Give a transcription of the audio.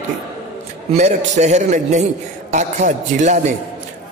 મેરઠ શહેરને જ નહીં, આખા જિલ્લાને.